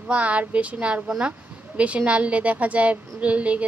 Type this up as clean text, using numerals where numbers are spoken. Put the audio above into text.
আর বেশি নাড়বো না, বেশি নাড়লে দেখা যায় লেগে।